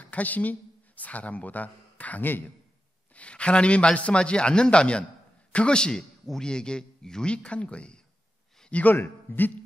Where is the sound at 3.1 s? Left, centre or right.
Centre.